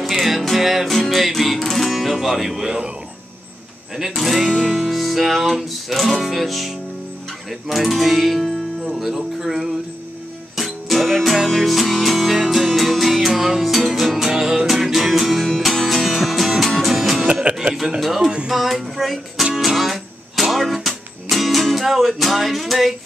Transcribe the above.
Can't have you, baby, nobody will. And it may sound selfish, and it might be a little crude, but I'd rather see you dead than in the arms of another dude. Even though it might break my heart, and even though it might make